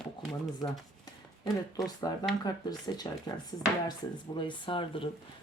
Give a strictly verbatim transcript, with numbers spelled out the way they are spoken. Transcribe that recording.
okumanıza. Evet dostlar, ben kartları seçerken siz dilerseniz burayı sardırın.